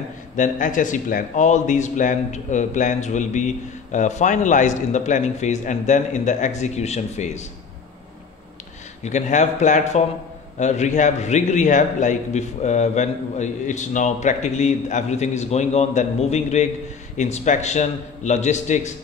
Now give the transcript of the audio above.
then HSE plan. All these plans will be finalized in the planning phase and then in the execution phase. You can have platform rehab, rig rehab, like when it's now practically everything is going on, then moving rig, inspection, logistics.